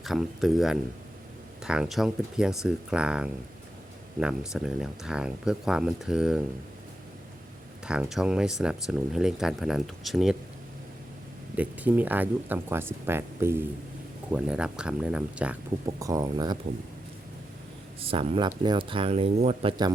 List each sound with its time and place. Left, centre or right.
0.0 s speech: centre
7.9 s speech: centre
11.5 s speech: centre
18.0 s speech: right